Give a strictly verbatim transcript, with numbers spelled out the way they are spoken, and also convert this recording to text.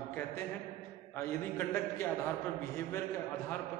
कहते हैं। यदि कंडक्ट के आधार पर, बिहेवियर के आधार पर।